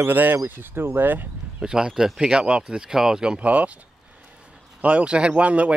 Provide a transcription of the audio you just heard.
Over there, which is still there, which I have to pick up after this car has gone past. I also had one that went